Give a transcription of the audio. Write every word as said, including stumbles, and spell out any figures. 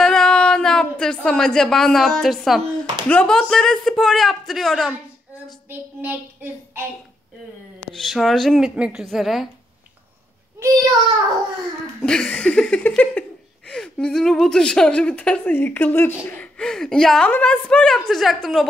Ne yaptırsam acaba, ne yaptırsam? Robotlara spor yaptırıyorum. Bitmek üzere. Şarjım bitmek üzere. Bizim robotun şarjı biterse yıkılır. Ya ama ben spor yaptıracaktım robot.